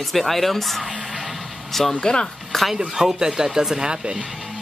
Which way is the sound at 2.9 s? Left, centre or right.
Centre.